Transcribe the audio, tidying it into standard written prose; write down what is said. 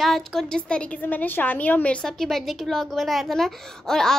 आज को जिस तरीके से मैंने शामी और मिर्ज़ा की बर्थडे की व्लॉग बनाया था ना, और।